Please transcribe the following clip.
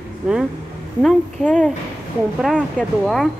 Né? Não quer comprar, quer doar?